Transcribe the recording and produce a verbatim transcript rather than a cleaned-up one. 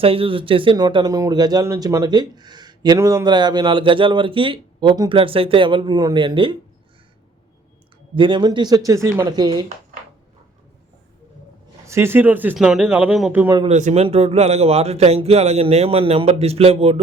Sizes వచ్చేసి నూట ఎనభై మూడు గజాల నుంచి మనకి ఎనిమిది వందల యాభై నాలుగు గజాల వరకు ఓపెన్ ప్లాట్స్ అయితే అవైలబుల్ ఉన్నాయండి. దీని ఎమ్యూనిటీస్ వచ్చేసి మనకి సీసీ రోడ్స్ ఇస్తున్నామండి. నలభై ముప్పై మూడు సిమెంట్ రోడ్లు, అలాగే వాటర్ ట్యాంక్, అలాగే name and number display board.